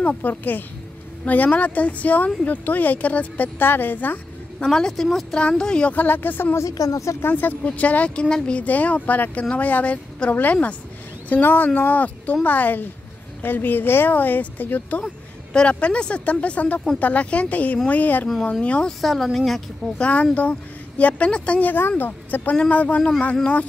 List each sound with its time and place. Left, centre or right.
0.0 s speech: left
3.5 s speech: left
4.6 s speech: centre
5.9 s speech: left
6.5 s speech: left
7.3 s speech: left
8.2 s speech: centre
8.6 s speech: left
15.5 s speech: left
18.4 s speech: centre
18.9 s speech: centre
20.0 s speech: left
22.6 s speech: left